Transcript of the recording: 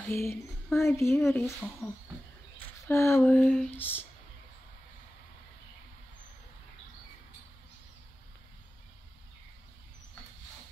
In my beautiful flowers.